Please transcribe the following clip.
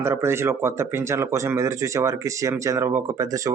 ఆంధ్రప్రదేశ్లో కొత్త పింఛన్ల కోసం ఎదురుచూసే వారికి సీఎం చంద్రబాబు ఒక పెద్ద.